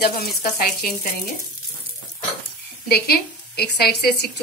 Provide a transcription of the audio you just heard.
जब हम इसका साइड चेंज करेंगे। देखिए एक साइड से सिक।